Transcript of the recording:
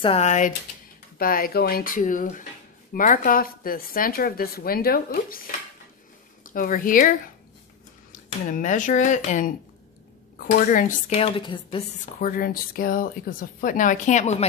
Side by going to mark off the center of this window. Oops. Over here. I'm going to measure it in quarter inch scale because this is quarter inch scale equals a foot. Now I can't move my